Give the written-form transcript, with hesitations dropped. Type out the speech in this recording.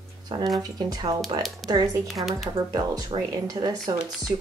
So I don't know if you can tell, but there is a camera cover built right into this, so it's super